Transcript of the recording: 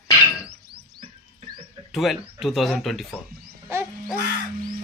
12/2024.